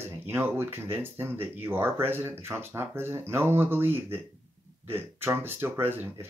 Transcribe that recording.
You know what would convince them that you are president, that Trump's not president? No one would believe that Trump is still president if